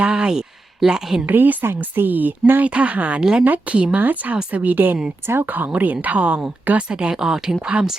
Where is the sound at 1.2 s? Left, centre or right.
Right.